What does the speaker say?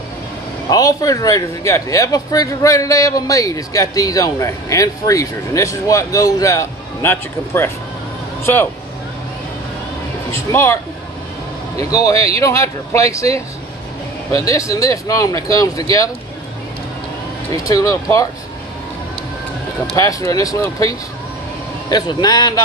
All refrigerators have got these. Every refrigerator they ever made has got these on there, and freezers. And this is what goes out, not your compressor. So, if you're smart, you go ahead. You don't have to replace this, but this and this normally comes together. These two little parts, the capacitor and this little piece. This was $9.